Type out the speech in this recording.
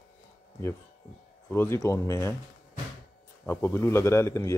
ये फ़िरोज़ी टोन में है, आपको ब्लू लग रहा है लेकिन ये।